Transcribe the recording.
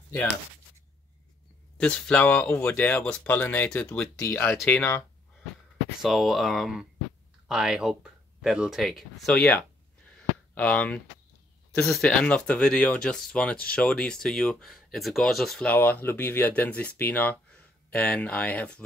Yeah, this flower over there was pollinated with the Altena, so I hope that'll take. So yeah, this is the end of the video. Just wanted to show these to you. It's a gorgeous flower, Lobivia densispina, and I have